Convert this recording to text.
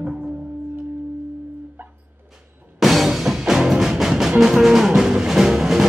(no speech)